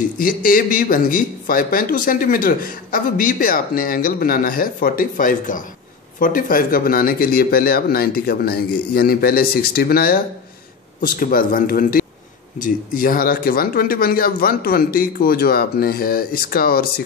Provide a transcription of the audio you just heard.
ये AB बन गई 5.2 सेंटीमीटर। अब B पे आपने एंगल बनाना है 45 का। 45 का बनाने के लिए पहले आप 90 का बनाएंगे, यानी पहले 60 बनाया, उसके बाद 120 जी यहाँ रख के 120 बन गया। अब 120 को जो आपने है इसका और।